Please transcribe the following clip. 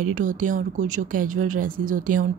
होते हैं और कुछ जो कैजुअल ड्रेसेस होते हैं उन।